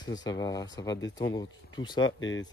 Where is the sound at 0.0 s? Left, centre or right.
Centre.